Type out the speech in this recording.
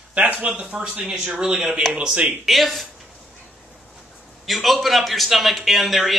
That's what the first thing is you're really going to be able to see. If you open up your stomach and there